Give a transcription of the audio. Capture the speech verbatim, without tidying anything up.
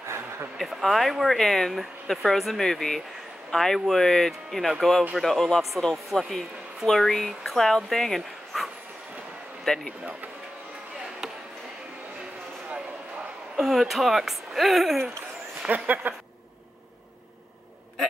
If I were in the Frozen movie, I would, you know, go over to Olaf's little fluffy flurry cloud thing and whew, then he'd melt. Oh, it talks.